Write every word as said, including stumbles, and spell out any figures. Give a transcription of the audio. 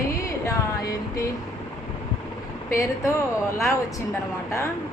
ఏంటి పేరుతో లా వచ్చిందనమాట.